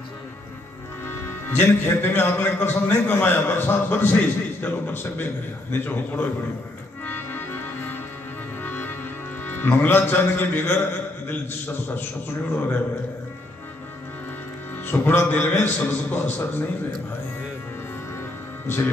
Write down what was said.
जिन खेती में आपने कृष्ण नहीं कमाया, बरसात बरसी, चलो बरसे बे गया, नीचे हुकड़ो ही पड़ियो। मंगलाचरण की बिगर दिल सबका सुकड़ियोड़ो रहे, सुकड़ा दिल में शब्द को असर नहीं है भाई। इसलिए।